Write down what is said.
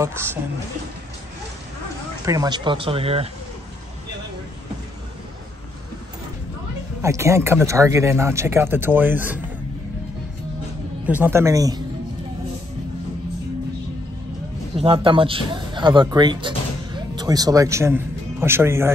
Books and pretty much books over here. I can't come to Target and not check out the toys. There's not that many. There's not that much of a great toy selection. I'll show you guys.